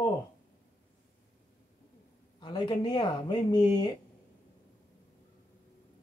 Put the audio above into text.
อะไรกันเนี่ย ไม่มี